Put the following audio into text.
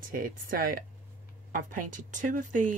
So I've painted two of the